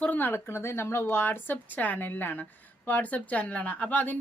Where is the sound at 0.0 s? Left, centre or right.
Left.